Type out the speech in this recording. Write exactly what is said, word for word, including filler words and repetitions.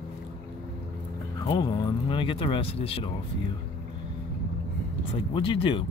Hold on, I'm gonna get the rest of this shit off you. It's like, what'd you do?